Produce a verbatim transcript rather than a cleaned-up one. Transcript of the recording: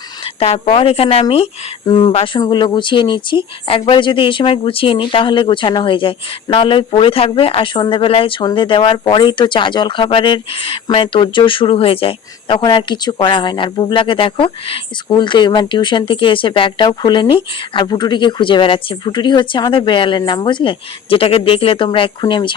তারপর এখানে আমি বাসনগুলো গুছিয়ে নিচ্ছি। একবারে যদি এই সময় গুছিয়ে নিই তাহলে গোছানো হয়ে যায়, নাহলে ওই পড়ে থাকবে। আর সন্ধেবেলায় সন্ধে দেওয়ার পরেই তো চা জলখাবারের মানে তোড়জোড় শুরু হয়ে যায়, তখন আর কিছু করা হয় না। আর বুবলাকে দেখো, স্কুল থেকে মানে টিউশন থেকে এসে ব্যাগটাও খুলে নি, আর ভুটুরিকে খুঁজে বেড়াচ্ছে। ভুটুরি হচ্ছে আমাদের বেড়ালের নাম, বুঝলে, যেটাকে দেখলে তোমরা এক্ষুনি আমি।